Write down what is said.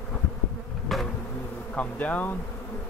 So the diesel come down.